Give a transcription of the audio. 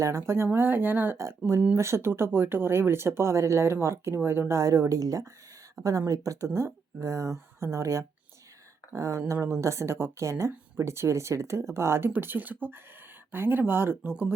അപ്പോൾ ഞാൻ മുൻവശത്തൂട്ട് പോയിട്ട് കുറേ വിളിച്ചപ്പോൾ അവരെല്ലാവരും വർക്കിന് പോയതുകൊണ്ട് ആരും അവിടെ ഇല്ല. അപ്പോൾ നമ്മളിപ്പുറത്തുനിന്ന് എന്താ പറയുക, നമ്മൾ മുംതാസിന്റെ കൊക്ക തന്നെ പിടിച്ച് വലിച്ചെടുത്ത്. അപ്പോൾ ആദ്യം പിടിച്ച് വലിച്ചപ്പോൾ ഭയങ്കര ബാറ് നോക്കുമ്പോൾ.